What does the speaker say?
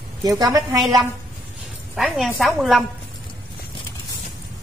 Chiều cao 1m25, tán ngang 65.